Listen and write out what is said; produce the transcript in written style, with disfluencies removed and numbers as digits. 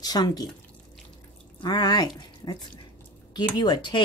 Chunky. All right, let's give you a taste.